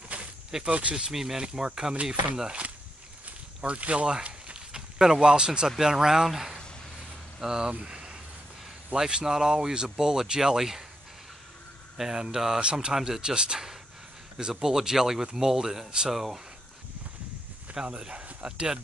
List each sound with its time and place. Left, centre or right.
0.7 s speech: right
1.1 s speech: centre
3.3 s snake: right
4.1 s a sound: right
4.6 s a sound: centre
5.7 s speech: centre
7.8 s a sound: right
8.9 s speech: centre
12.0 s speech: centre
17.8 s speech: right